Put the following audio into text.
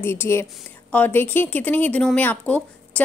दीजिए और देखिए कितने ही दिनों में आपको।